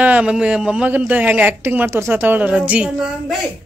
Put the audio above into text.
Mummy ಮೊಮ್ಮಗಂದ ಹೆಂಗೆ acting ಮಾಡಿ ತೋರ್ಸತ್ತಾವಳ ಅಜ್ಜಿ.